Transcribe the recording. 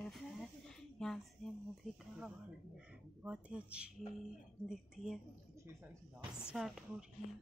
यहाँ से मूवी का बहुत ही अच्छी दिखती है। स्टार्ट हो रही है।